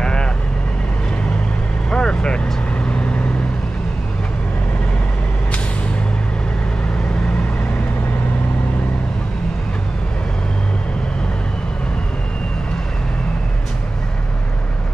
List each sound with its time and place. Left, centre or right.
0.0 s vehicle: left
1.9 s vehicle: left